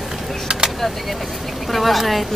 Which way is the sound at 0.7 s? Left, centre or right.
Centre.